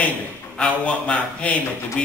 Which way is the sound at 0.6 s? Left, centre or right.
Centre.